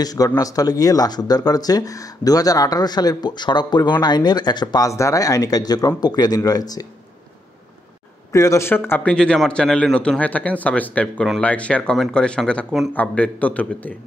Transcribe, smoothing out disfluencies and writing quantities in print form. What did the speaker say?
ঘটনাস্থলে গিয়ে লাশ উদ্ধার করেছে। 2018 সালের সড়ক পরিবহন আইনের 105 ধারায় আইনি কার্যক্রম প্রক্রিয়াধীন রয়েছে। প্রিয় দর্শক, আপনি যদি আমার চ্যানেলে নতুন হয়ে থাকেন সাবস্ক্রাইব করুন, like, share, comment করে সঙ্গে থাকুন আপডেট তথ্য পেতে।